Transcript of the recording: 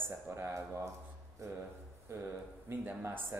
Szeparálva minden más.